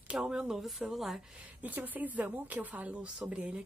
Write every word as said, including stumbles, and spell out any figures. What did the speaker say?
Que é o meu novo celular e que vocês amam que eu falo sobre ele.